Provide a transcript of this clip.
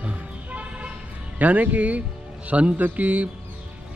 यानी कि संत की।